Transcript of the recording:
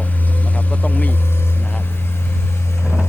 นะครับ ก็ต้องมีนะครับ